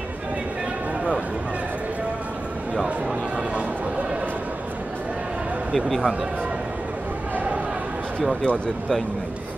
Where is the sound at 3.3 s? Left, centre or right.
Right.